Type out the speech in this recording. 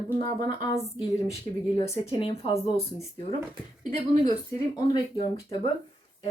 Bunlar bana az gelirmiş gibi geliyor. Seçeneğim fazla olsun istiyorum. Bir de bunu göstereyim. Onu bekliyorum kitabı.